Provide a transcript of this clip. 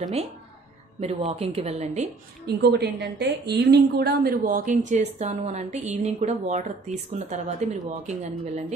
మీరు వాకింగ్కి వెళ్ళండి. ఇంకొకటి ఏంటంటే ఈవినింగ్ కూడా మీరు వాకింగ్ చేస్తాను అని అంటే ఈవినింగ్ కూడా వాటర్ తీసుకున్న తర్వాతే మీరు వాకింగ్ అని వెళ్ళండి.